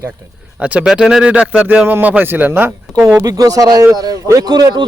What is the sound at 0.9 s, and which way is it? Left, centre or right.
Speech, centre.